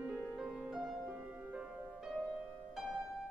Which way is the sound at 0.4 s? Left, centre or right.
Centre.